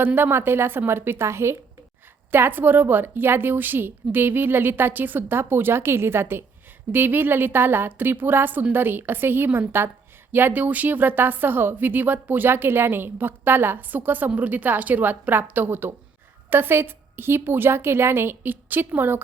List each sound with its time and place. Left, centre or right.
0.0 s a woman's voice: right
2.3 s a woman's voice: right